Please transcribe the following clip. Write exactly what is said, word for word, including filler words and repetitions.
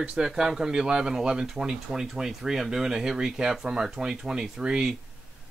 Dot com coming to you live on eleven twenty twenty twenty-three. I'm doing a hit recap from our twenty twenty-three.